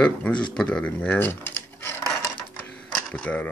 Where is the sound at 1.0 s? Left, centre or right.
Left.